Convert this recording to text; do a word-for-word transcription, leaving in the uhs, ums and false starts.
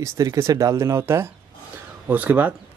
इस तरीके से डाल देना होता है। और उसके बाद।